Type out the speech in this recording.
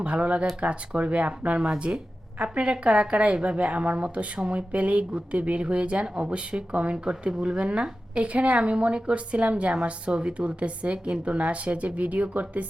ভালো লাগা কাজ করবে আপনার মাঝে। আপনারা কারা কারা এভাবে আমার মতো সময় পেলেই ঘুরতে বের হয়ে যান অবশ্যই কমেন্ট করতে ভুলবেন না। এখানে আমি মনে করছিলাম যে আমার ছবি তুলতেছে, কিন্তু না, সে যে ভিডিও করতেছে।